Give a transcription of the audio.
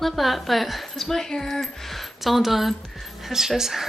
Love that, but this is my hair. It's all done. It's just